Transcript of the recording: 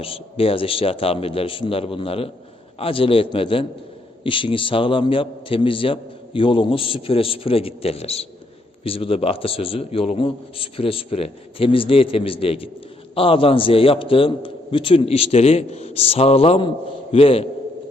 Beyaz eşya tamirleri, şunları bunları acele etmeden işini sağlam yap, temiz yap, yolunu süpüre süpüre git derler. Biz burada bir atasözü, yolunu süpüre süpüre, temizleye temizleye git. A'dan Z'ye yaptığın bütün işleri sağlam ve